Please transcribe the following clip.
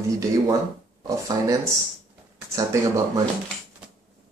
Di day one of finance, tapping about money.